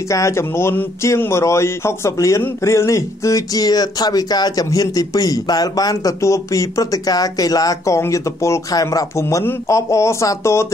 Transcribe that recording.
កាចំនួនជាង160លានរៀលនេះគឺជាថវិកាជំហានទី2ដែលបានទទួលពីព្រឹត្តិការណ៍កីឡាកងយោធពលខេមរភូមិន្ទអបអរសាទរ។